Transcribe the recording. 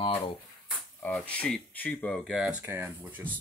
Model cheapo gas can, which is